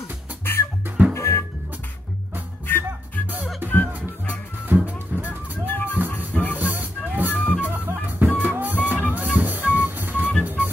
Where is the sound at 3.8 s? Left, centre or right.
Right.